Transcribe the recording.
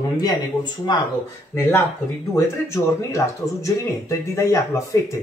Non viene consumato nell'arco di 2 o 3 giorni, l'altro suggerimento è di tagliarlo a fette.